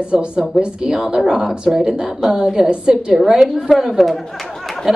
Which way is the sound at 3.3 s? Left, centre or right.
Centre.